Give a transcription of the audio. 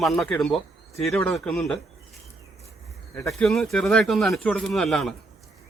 മണ്ണൊക്കെ ഇടുമ്പോൾ ചീര ഇവിടെ നിൽക്കുന്നുണ്ട്. ഇടയ്ക്കൊന്ന് ചെറുതായിട്ടൊന്ന് നനച്ചു കൊടുക്കുന്നത് നല്ലതാണ്.